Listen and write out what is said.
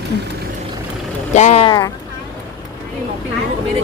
จ้า